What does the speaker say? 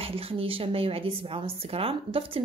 واحد الخنيشه ما يعادل 7.5 غرام، ضفت.